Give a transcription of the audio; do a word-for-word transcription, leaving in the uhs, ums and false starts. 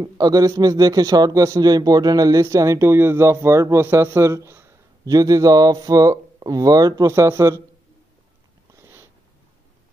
अगर इसमें देखें शॉर्ट क्वेश्चन जो इंपॉर्टेंट है, list any two use of word processor, uses of word processor।